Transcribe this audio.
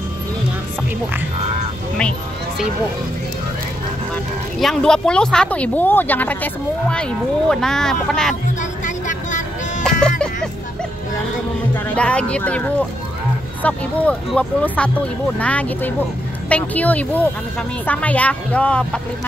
Sok Ibu ah. Nih, si Ibu. Yang 21 Ibu, jangan receh semua Ibu. Nah, pokoknya dah gitu Ibu. Sok Ibu 21 Ibu. Nah, gitu Ibu. Thank you Ibu. Sami-sami. Sama ya. Yo 45.